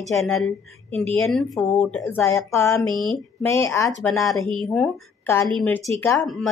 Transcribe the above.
Channel Indian food जायका में मैं आज बना रही हूँ काली मिर्ची का।